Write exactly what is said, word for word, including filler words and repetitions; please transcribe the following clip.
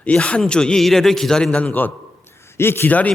이 한 주, 이 이레를 기다린다는 것, 이 기다림.